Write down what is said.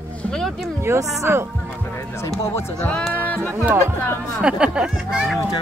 Yuˇsuˆ.